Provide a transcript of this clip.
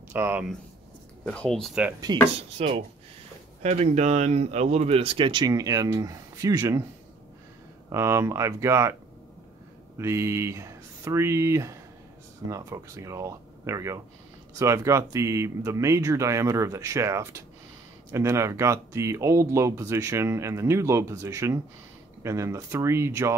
That holds that piece. So, having done a little bit of sketching in Fusion, I've got the three, this is not focusing at all, there we go. So I've got the major diameter of that shaft, and then I've got the old lobe position and the new lobe position, and then the three jaw